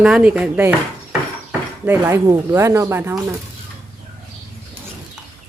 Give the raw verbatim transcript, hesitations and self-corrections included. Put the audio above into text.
นานี่ก็ได้ ได้หลายหูกด้วยเนาะบ้านเฮาเนาะ